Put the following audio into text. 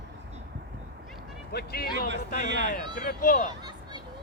Спокійно, вратар грає. Черв'якова.